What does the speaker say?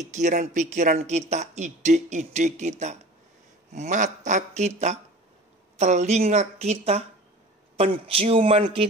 Pikiran-pikiran kita, ide-ide kita, mata kita, telinga kita, penciuman kita.